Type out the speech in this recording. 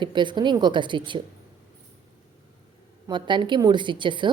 తిప్పేసుకుని ఇంకొక స్టిచ్, మొత్తానికి 3 స్టిచ్చెస్.